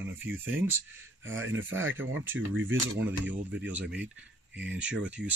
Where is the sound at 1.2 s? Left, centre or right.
Right.